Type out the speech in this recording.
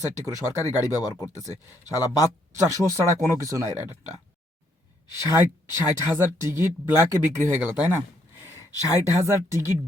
করে সরকারি গাড়ি ব্যবহার করতেছে। শালা বাচ্চা শো ছাড়া কোনো কিছু নাই রাইডারটা। 60,000 টিকিট ব্ল্যাকে বিক্রি হয়ে গেল, তাই না? 60,000 টিকিট।